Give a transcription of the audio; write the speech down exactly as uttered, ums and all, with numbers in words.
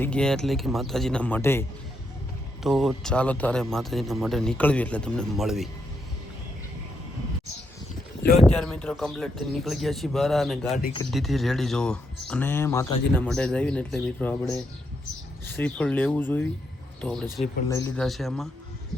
જગ્યાએ એટલે કે માતાજીના મઢે. તો ચાલો તારે માતાજીના મઢે નીકળવી એટલે તમને મળવી. લ્યો, અત્યારે મિત્રો કમ્પ્લીટ થઈ નીકળી ગયા છીએ બહાર અને ગાડી કરી દીધી રેડી, જોવો. અને માતાજીના મઢે જ આવીને એટલે મિત્રો આપણે શ્રીફળ લેવું જોઈએ, તો આપણે શ્રીફળ લઈ લીધા છે આમાં.